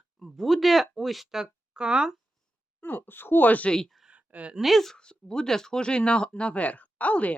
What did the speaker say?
Буде ось така, ну, схожий низ буде схожий на верх. Але